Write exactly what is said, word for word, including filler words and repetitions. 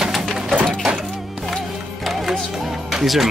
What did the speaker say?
These are